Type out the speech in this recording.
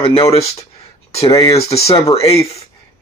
Haven't noticed, today is December 8th.